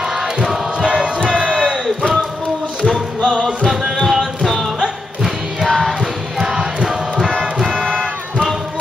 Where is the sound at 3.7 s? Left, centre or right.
Centre.